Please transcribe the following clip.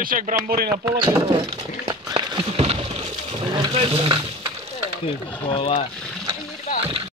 Jak brambory na pole, ty vole. Ty vole.